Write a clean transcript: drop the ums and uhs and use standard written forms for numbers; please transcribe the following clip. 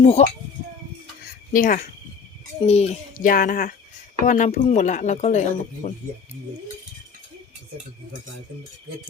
หมูก็ นี่ค่ะ นี่ยานะคะ เพราะว่าน้ำผึ้งหมดละเราก็เลยเอามาพ่น